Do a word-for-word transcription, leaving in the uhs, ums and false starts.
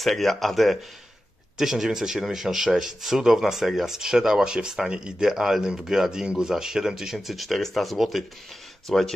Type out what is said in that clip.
Seria A D tysiąc dziewięćset siedemdziesiąt sześć, cudowna seria, sprzedała się w stanie idealnym w gradingu za siedem tysięcy czterysta złotych. Słuchajcie,